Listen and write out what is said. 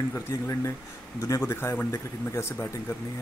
करती है। इंग्लैंड ने दुनिया को दिखाया one day cricket में कैसे बैटिंग करनी है।